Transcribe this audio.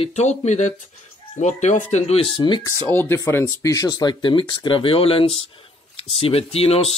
They told me that what they often do is mix all different species, like they mix graveolens, zibethinus,